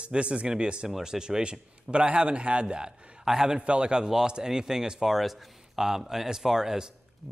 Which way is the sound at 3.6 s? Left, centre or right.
Right.